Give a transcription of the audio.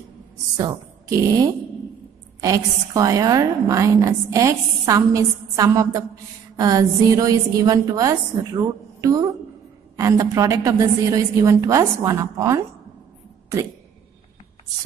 So k x square minus x, sum of the 0 is given to us root 2, and the product of the 0 is given to us 1 upon 3.